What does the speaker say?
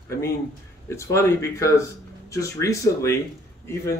I mean, it's funny because just recently, even